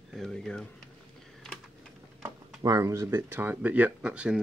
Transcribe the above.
There we go. Wiring was a bit tight, but yeah, that's in.